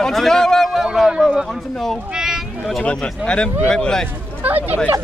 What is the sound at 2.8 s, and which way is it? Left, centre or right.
Speech, centre.